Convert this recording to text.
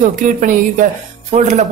Create பண்ணி இருக்க ஃபோல்டரில்.